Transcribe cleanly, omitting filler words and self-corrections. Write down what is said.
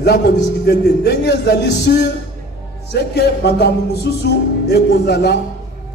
Eza kodiscuter te ndenge ezali sûr, c'est que makambo mosusu ekozala.